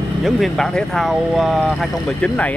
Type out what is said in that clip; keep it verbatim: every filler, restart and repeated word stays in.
Những phiên bản thể thao hai không một chín này.